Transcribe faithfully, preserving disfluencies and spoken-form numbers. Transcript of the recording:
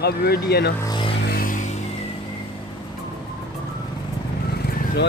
Ka-birdie, ano. So